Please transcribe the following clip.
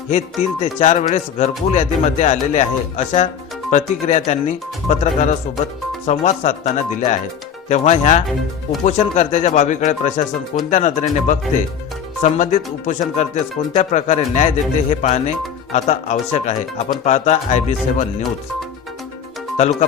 हे 3 ते 4 वेळेस घरकुल यादीमध्ये आलेले आहे, अशा प्रतिक्रिया त्यांनी पत्रकारासोबत संवाद साधताना दिल्या आहेत. तेव्हा ह्या उपोषणकर्त्याच्या बाबीकडे प्रशासन कोणत्या नजरेने बघते, संबंधित उपोषणकर्त्यास कोणत्या प्रकारे न्याय देते, हे पाहणे आता आवश्यक आहे. आपण पाहता IB 7 news, तालुका.